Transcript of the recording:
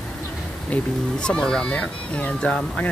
Maybe somewhere around there. And I'm going to